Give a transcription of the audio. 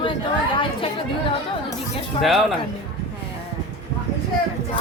তোমার যা ইচ্ছা একটা দিয়ে দাও তো, জিজ্ঞেস দাও না। হ্যাঁ।